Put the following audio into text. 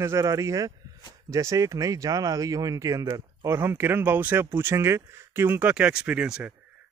नज़र आ रही है, जैसे एक नई जान आ गई हो इनके अंदर। और हम किरण बाबू से अब पूछेंगे कि उनका क्या एक्सपीरियंस है।